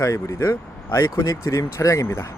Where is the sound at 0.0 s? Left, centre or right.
Left.